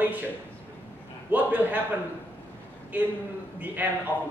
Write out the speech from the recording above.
What will happen in the end of